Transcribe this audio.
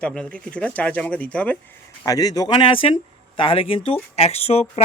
আপনাদেরকে কিছুটা চার্জ আমাকে দিতে হবে। আর যদি দোকানে আসেন তাহলে কিন্তু 100।